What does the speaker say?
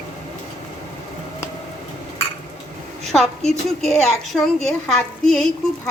সব কিছুকে একসঙ্গে হাত দিয়েই খুব